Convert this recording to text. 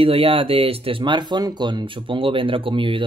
Ya de este smartphone, supongo vendrá con MIUI.